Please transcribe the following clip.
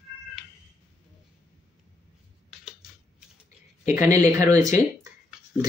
এখানে লেখা রয়েছে।